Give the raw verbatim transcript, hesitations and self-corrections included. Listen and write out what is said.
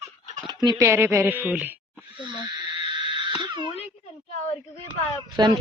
इतनी प्यारे प्यारे फूल है। फूल है कि सनफ्लावर, क्योंकि सन।